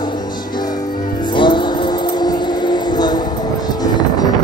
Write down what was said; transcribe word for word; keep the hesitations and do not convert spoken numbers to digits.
Freiheit.